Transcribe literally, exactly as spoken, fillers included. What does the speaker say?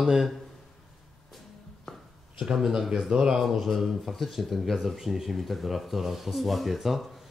Czekamy na Gwiazdora, może faktycznie ten Gwiazdor przyniesie mi tego raptora po swapie, co?